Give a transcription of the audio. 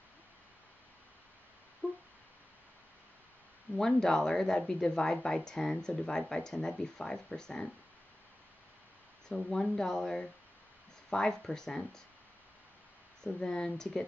$1, that'd be divide by 10. So divide by 10, that'd be 5%. So $1 is 5%. So then to get